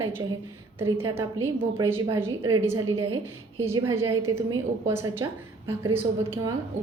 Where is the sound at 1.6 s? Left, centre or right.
Centre.